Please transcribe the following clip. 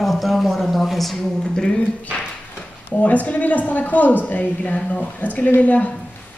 Pratar om morgondagens jordbruk. Och jag skulle vilja stanna kvar hos dig, Glenn, och jag skulle vilja